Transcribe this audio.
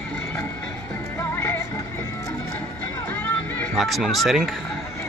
Maximum setting.